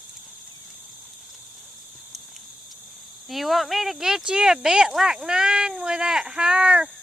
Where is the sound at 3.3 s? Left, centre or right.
Centre; by 6.9 s right.